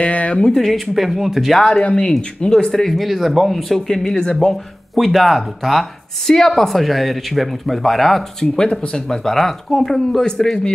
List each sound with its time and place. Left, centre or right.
0.0 s speech: left
0.6 s speech: centre
0.9 s speech: centre
1.6 s a man's voice: centre
3.0 s speech: centre
3.8 s speech: centre
4.9 s speech: centre
6.2 s speech: centre
8.5 s a man's voice: centre